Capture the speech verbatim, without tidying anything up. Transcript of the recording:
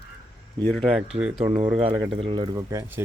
ഈ ഒരു ട്രാക്ടർ തൊണ്ണൂറ് കാലഘട്ടത്തിലുള്ളവർക്കൊക്കെ.